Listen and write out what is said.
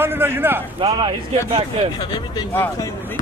No, you're not. No, he's getting back in. Have everything been clean with me?